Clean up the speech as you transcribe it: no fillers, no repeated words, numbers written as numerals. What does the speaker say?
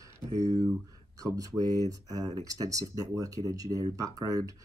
who comes with an extensive networking engineering background.